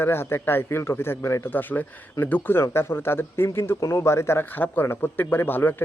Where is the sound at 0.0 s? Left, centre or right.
Left.